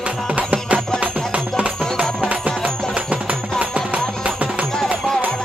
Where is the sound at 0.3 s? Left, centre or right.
Right.